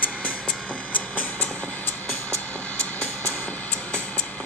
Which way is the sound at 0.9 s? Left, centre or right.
Left.